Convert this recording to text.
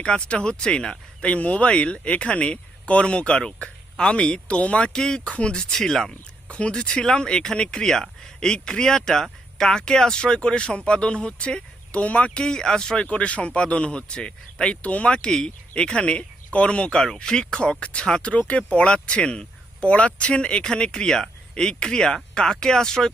কাজটা হচ্ছেই না, তাই মোবাইল এখানে কর্মকারক। আমি তোমাকেই খুঁজছিলাম, খুঁজছিলাম এখানে ক্রিয়া। এই ক্রিয়াটা কাকে আশ্রয় করে সম্পাদন হচ্ছে? তোমাকেই আশ্রয় করে সম্পাদন হচ্ছে, তাই তোমাকেই এখানে কর্মকারক। শিক্ষক ছাত্রকে পড়াচ্ছেন, পড়াচ্ছেন এখানে ক্রিয়া। এই ক্রিয়া কাকে আশ্রয়